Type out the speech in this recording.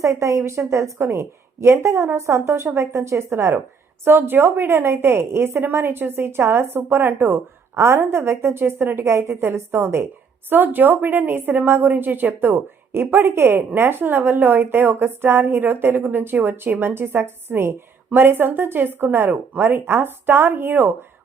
సైతం ఈ విషయం తెలుసుకుని ఎంతగానో సంతోషం వ్యక్తం చేస్తున్నారు. సో జో బైడెన్ అయితే ఈ సినిమాని చూసి చాలా సూపర్ అంటూ ఆనందం వ్యక్తం చేస్తున్నట్టుగా అయితే తెలుస్తోంది. సో జో బైడెన్ ఈ సినిమా గురించి చెప్తూ ఇప్పటికే నేషనల్ లెవెల్లో అయితే ఒక స్టార్ హీరో తెలుగు నుంచి వచ్చి మంచి సక్సెస్ని మరి సొంతం చేసుకున్నారు. మరి ఆ స్టార్ హీరో